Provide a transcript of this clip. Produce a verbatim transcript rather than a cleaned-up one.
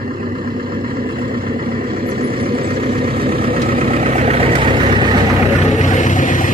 (no speech)